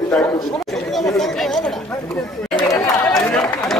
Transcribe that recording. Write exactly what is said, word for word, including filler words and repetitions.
দায়িত্ব দিচ্ছি।